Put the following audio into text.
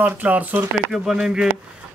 400 रुपये के बनेंगे।